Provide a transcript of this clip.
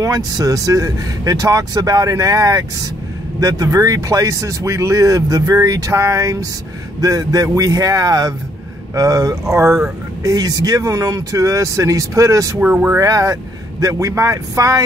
Wants us. It talks about in Acts that the very places we live, the very times that we have, He's given them to us, and He's put us where we're at, that we might find